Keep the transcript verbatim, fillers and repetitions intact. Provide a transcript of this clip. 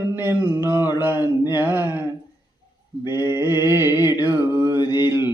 ನಿನ್ನೊಳನ್ಯ ಬೇಡುವುದಿಲ್ಲ.